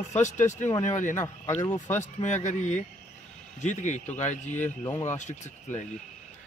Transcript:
First testing होने वाली है ना, अगर वो फर्स्ट में अगर ये जीत गई तो गाइस ये लॉन्ग लास्टिंग तक चलेगी।